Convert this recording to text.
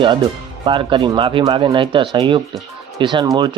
હદ પાર કરી, માફી માગે નહીંતર સંયુક્ત કિસાન મોરચો.